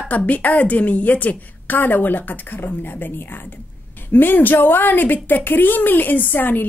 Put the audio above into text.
بآدميته. قال: ولقد كرمنا بني آدم. من جوانب التكريم الإنساني.